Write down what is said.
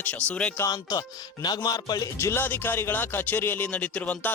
ಸೂರ್ಯಕಾಂತ್ ನಾಗಮಾರಪಳ್ಳಿ ಜಿಲ್ಲಾಧಿಕಾರಿಗಳ ಕಚೇರಿಯಲ್ಲಿ ನಡೆಯುತ್ತಿರುವಂತಹ.